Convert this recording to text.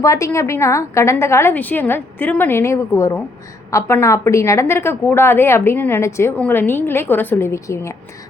பார்த்தீங்க அப்படின்னா கடந்த கால விஷயங்கள் திரும்ப நினைவுக்கு வரும். அப்போ நான் அப்படி நடந்திருக்க கூடாதே அப்படின்னு நினச்சி உங்களை நீங்களே குறை சொல்லி வைக்கிறீங்க.